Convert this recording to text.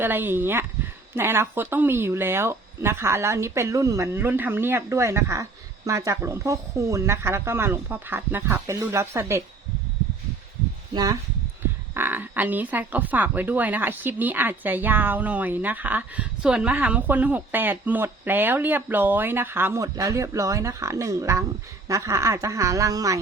อะไรอย่างเงี้ย ในอนาคตต้องมีอยู่แล้วนะคะ แล้วอันนี้เป็นรุ่นเหมือนรุ่นทำเนียบด้วยนะคะ มาจากหลวงพ่อคูณนะคะ แล้วก็มาหลวงพ่อพัดนะคะ เป็นรุ่นรับเสด็จ นะ อันนี้แซกก็ฝากไว้ด้วยนะคะ คลิปนี้อาจจะยาวหน่อยนะคะ ส่วนมหามงคล68หมดแล้วเรียบร้อยนะคะ หมดแล้วเรียบร้อยนะคะ1ลังนะคะ อาจจะหาลังใหม่